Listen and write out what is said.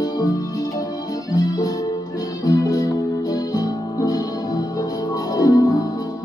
(no speech)